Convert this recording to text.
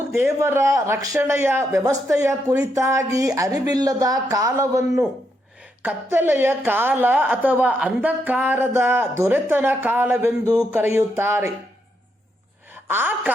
ದೇವರ ರಕ್ಷಣೆಯ ವ್ಯವಸ್ಥೆಯ ಕುರಿತಾಗಿ ಅರಿವಿಲ್ಲದ ಕಾಲವನ್ನು ಕತ್ತಲೆಯ ಕಾಲ ಅಥವಾ ಅಂಧಕಾರದ ದೊರೆತನ ಕಾಲವೆಂದು ಕರೆಯುತ್ತಾರೆ. ಆ.